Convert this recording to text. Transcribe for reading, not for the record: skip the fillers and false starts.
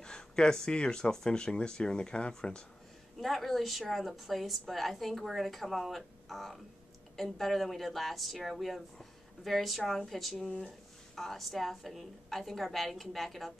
You guys see yourself finishing this year in the conference? Not really sure on the place, but I think we're going to come out and better than we did last year. We have very strong pitching staff, and I think our batting can back it up.